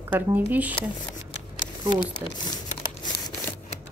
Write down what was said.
Корневище просто.